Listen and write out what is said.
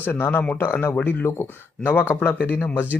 નાના મોટા અને વડીલ લોકો નવા કપડાં પહેરીને મસ્જિદ.